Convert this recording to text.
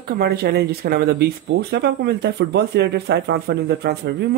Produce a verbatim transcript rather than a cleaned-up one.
हमारे चैनल जिसका नाम है the B sports. यहाँ पे आपको मिलता है फुटबॉल से रिलेटेड सारे transfer news, transfer.